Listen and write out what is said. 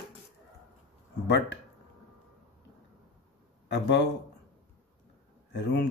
But above room.